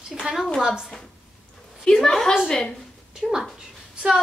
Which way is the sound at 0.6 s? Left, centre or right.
Centre.